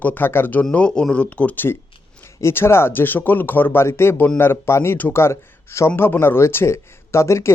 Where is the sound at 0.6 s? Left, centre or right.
Centre.